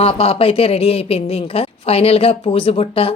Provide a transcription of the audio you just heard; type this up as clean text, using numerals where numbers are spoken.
మా పాప అయితే రెడీ అయిపోయింది. ఇంకా ఫైనల్ గా పూజ బుట్ట.